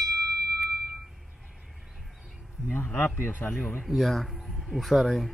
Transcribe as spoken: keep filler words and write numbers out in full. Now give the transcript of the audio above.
Mira, rápido salió, ¿ves? Ya, usar ahí.